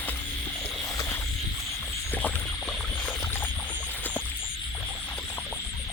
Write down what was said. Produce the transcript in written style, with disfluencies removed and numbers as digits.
(no speech)